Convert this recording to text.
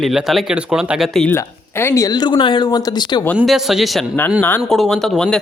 ಇಲ್ಲ, ತಲೆ ಕೆಡಿಸ್ಕೊಳ್ಳೋಂಥ ಅಗತ್ಯ ಇಲ್ಲ. ಆ್ಯಂಡ್ ಎಲ್ರಿಗೂ ನಾನು ಹೇಳುವಂಥದ್ದು ಇಷ್ಟೇ, ಒಂದೇ ಸಜೆಷನ್, ನಾನು ಕೊಡುವಂಥದ್ದು ಒಂದೇ.